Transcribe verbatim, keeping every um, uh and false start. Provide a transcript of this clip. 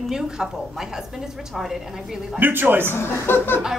New couple. My husband is retarded, and I really like New choice. I